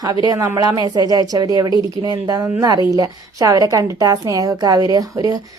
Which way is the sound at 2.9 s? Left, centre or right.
Right.